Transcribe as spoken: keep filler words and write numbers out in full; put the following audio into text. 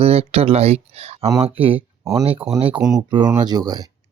একটা লাইক আমাকে অনেক অনেক অনুপ্রেরণা যোগায়।